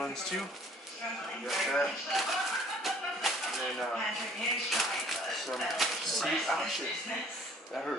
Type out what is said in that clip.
Ones too. We got that. And then some seed. Ah, shit. That hurt.